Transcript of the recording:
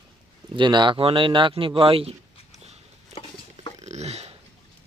જે નાખવાના એ નાખની ભાઈ.